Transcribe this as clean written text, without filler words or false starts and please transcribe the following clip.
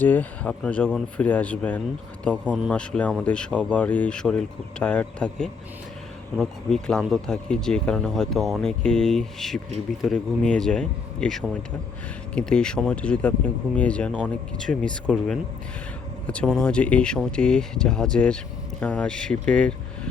যে আপনার যখন ফিরে আসবেন তখন আসলে আমাদের সবারই শরীর খুব টায়ার্ড থাকে, আমরা খুবই ক্লান্ত থাকি, যে কারণে হয়তো অনেকেই শিপের ভিতরে ঘুমিয়ে যায় এই সময়টা। কিন্তু এই সময়টা যদি আপনি ঘুমিয়ে যান অনেক কিছুই মিস করবেন। কাছে মনে হয় যে এই সময়টি জাহাজের শিপের।